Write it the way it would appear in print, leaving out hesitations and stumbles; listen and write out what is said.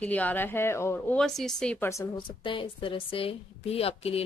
लिए आ रहा है और ओवरसीज से ही पर्सन हो सकते हैं, इस तरह से भी आपके लिए।